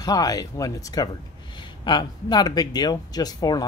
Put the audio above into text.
High when it's covered. Not a big deal, just 4 lines.